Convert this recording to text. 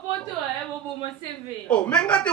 Poto boboma CV. Oh, mais nga te.